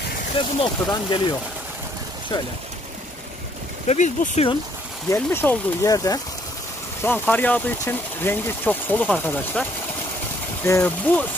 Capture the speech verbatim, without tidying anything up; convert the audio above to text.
Ve bu noktadan geliyor. Şöyle. Ve biz bu suyun gelmiş olduğu yerden, şu an kar yağdığı için rengi çok soluk arkadaşlar. Ee, bu